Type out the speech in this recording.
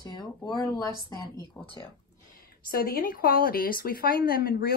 To or less than equal to. So the inequalities, we find them in real